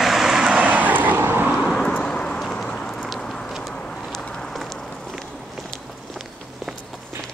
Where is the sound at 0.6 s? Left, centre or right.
Right.